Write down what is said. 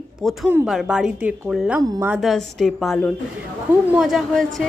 প্রথমবার বাড়িতে করলাম মাদার্স ডে পালন, খুব মজা হয়েছে।